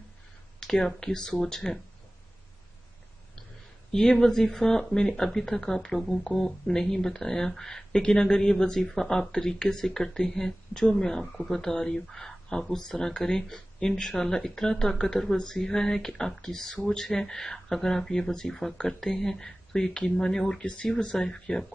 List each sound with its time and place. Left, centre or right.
0.8 s speech: centre
3.9 s speech: centre
20.6 s speech: left
20.9 s speech: centre